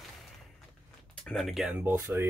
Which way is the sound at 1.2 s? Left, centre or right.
Centre.